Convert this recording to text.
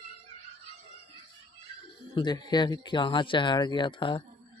देखिए अभी कहाँ चढ़ गया था।